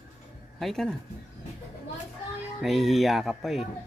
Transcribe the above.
Hi ka na. Nahihiya ka pa eh.